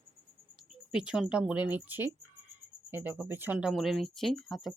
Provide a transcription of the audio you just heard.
পিছনটা মুড়ে নিচ্ছি। এই দেখো পিছনটা মুড়ে নিচ্ছি হাতে।